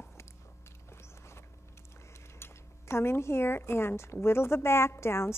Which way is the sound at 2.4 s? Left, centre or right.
Left.